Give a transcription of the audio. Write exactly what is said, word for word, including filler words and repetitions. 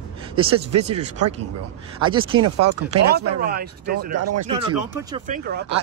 This says visitors parking, bro. I just came to file a complaint. That's my right. Authorized visitors. Don't, I don't want to speak to you. no, no, Don't put your finger up. I,